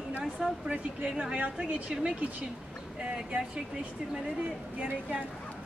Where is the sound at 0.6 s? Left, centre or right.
Centre.